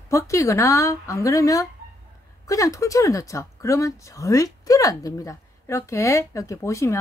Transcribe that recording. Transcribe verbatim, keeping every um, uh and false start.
벗기거나 안 그러면 그냥 통째로 넣죠. 그러면 절대로 안 됩니다. 이렇게 이렇게 보시면.